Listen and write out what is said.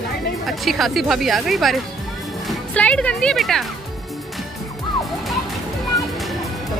अच्छी खासी भाभी आ गई बारिश। स्लाइड गंदी है बेटा।